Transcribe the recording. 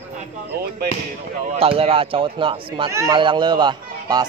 ទៅហើយបាទ ចូលថ្នាក់ស្មាត់មកឡើងលើបាទ។ បាទ។